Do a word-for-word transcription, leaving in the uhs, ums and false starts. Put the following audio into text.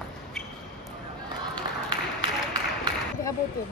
Работает.